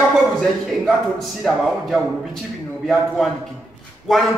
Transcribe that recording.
Kwebuuza ye nga tosirabawo njawulo, biki bino byatuwandikidde wano?